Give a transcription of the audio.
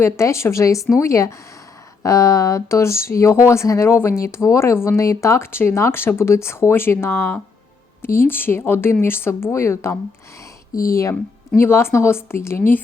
Те, що вже існує, тож його згенеровані твори, вони так чи інакше будуть схожі на інші, один між собою там, і ні власного стилю, ні.